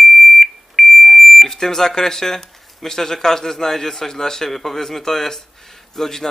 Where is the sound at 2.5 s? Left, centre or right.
Centre.